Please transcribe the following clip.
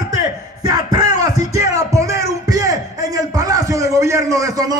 Se atreva siquiera a poner un pie en el Palacio de Gobierno de Sonora.